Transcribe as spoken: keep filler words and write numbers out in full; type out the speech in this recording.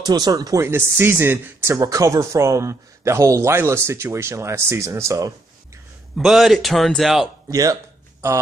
To a certain point in the season to recover from the whole Lila situation last season. So, but it turns out, yep.